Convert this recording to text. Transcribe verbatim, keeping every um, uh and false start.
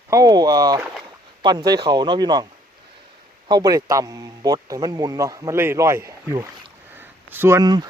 เฮาเอ่อ ปั่นใส่เขาเนาะพี่น้อง เฮาบ่ได้ตำบดให้มันมุนเนาะมันเลยลอยอยู่ ส่วน